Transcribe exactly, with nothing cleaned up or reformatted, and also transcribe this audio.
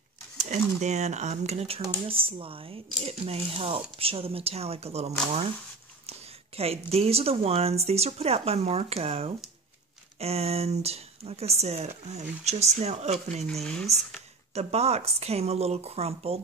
And then I'm gonna turn on this light. It may help show the metallic a little more. Okay, these are the ones, these are put out by Marco. And like I said, I'm just now opening these. The box came a little crumpled.